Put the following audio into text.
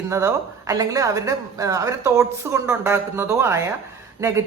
ചെയ്യുന്നതോ അല്ലെങ്കിൽ അവരുടെ തോട്ട്സ് കൊണ്ടുണ്ടാക്കുന്നതോ ആയ നെഗറ്റീവ്.